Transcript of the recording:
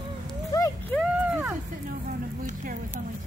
Good girl. This is sitting over on the blue chair with only